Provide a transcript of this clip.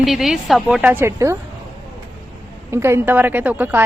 ఇది సపోటా చెట్టు. ఇంకా ఇంతవరకు అయితే ఒక కాయ.